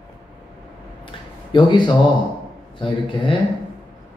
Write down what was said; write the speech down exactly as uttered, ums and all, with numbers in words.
여기서 자, 이렇게.